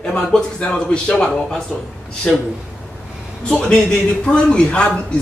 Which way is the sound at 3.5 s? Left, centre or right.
Centre.